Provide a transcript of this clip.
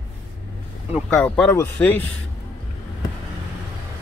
No carro para vocês.